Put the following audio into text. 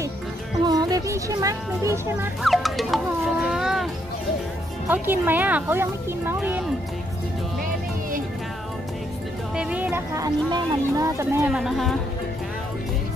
อ๋อ baby ใช่ไหม baby ใช่ไหมอ๋อ เขากินไหมอ่ะเขายังไม่กินมั้งวิน Baby นะคะ อันนี้แม่มันน่าจะแม่มันนะคะ